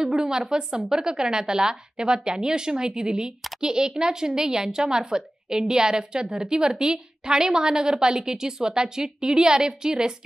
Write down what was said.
भिडू मार्फत संपर्क करण्यात आला तेव्हा त्यांनी अशी माहिती दिली की एकनाथ शिंदे यांच्यामार्फत एनडीआरएफच्या धर्तीवरती ठाणे महानगरपालिकेची स्वतःची टीडीआरएफची रेस्क्यू.